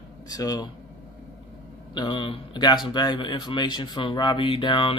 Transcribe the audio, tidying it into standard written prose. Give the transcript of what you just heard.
So I got some valuable information from Robbie down